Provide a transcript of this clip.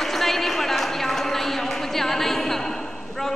सोचना ही नहीं पड़ा कि आऊँ नहीं आऊँ, मुझे आना ही था।